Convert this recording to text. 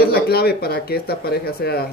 Es la clave para que esta pareja sea